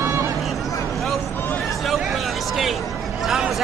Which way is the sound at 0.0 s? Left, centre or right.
Right.